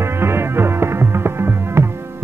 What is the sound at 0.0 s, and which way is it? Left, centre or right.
Music, right.